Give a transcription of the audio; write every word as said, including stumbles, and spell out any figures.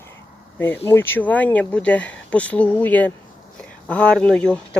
Мульчування буде, послугує гарною.